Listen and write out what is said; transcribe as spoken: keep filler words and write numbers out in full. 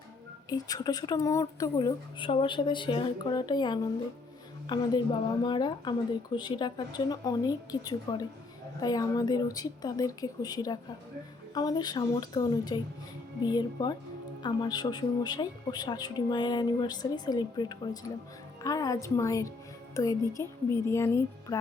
এই ছোট ছোট মুহূর্তগুলো সবার সাথে শেয়ার করাটাই আনন্দের। আমাদের বাবা মারা আমাদের খুশি রাখার জন্য অনেক কিছু করে, তাই আমাদের উচিত তাদেরকে খুশি রাখা আমাদের সামর্থ্য অনুযায়ী। বিয়ের পর আমার শ্বশুরমশাই ও শাশুড়ি মায়ের অ্যানিভার্সারি সেলিব্রেট করেছিলাম, আর আজ মায়ের। তো এদিকে বিরিয়ানি প্রায়।